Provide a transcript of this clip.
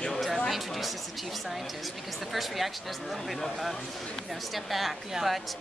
And be introduced as the chief scientist, because the first reaction is a little bit of a step back. But